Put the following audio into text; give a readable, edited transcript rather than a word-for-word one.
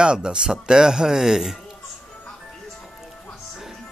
Essa terra é.